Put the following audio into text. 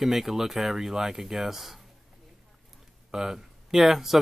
Can make it look however you like, I guess. But yeah, so.